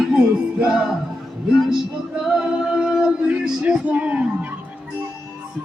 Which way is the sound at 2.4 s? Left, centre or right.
Centre.